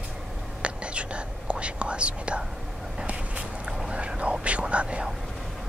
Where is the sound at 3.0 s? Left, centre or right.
Right.